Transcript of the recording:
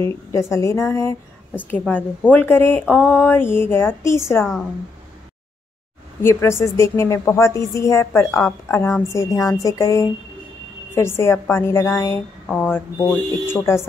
जैसा लेना है। उसके बाद होल करें और ये गया तीसरा। ये प्रोसेस देखने में बहुत इजी है, पर आप आराम से ध्यान से करें। फिर से आप पानी लगाएं और बोल एक छोटा सा।